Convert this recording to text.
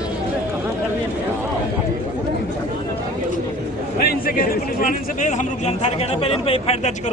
मैं इनसे कह रहा हूँ, पुलिस वाले से हम रुक जान थारे कहना पहले इन पे FIR दर्ज करो।